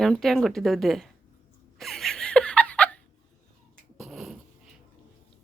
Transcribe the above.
ট্যাং করতে দে।